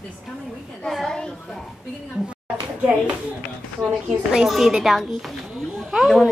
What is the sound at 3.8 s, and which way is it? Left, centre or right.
Speech, centre.